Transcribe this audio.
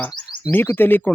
మీకు తెలియకుండా.